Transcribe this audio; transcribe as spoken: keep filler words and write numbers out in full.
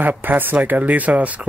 Have passed like at least a screw.